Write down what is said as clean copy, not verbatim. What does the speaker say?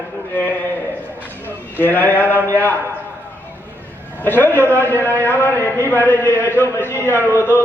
တယ်။ ရှင်လာရလားများ အချို့ချို့သော ရှင်လာရလားတွေ မိဘတွေ အချို့မရှိကြလို့သို့။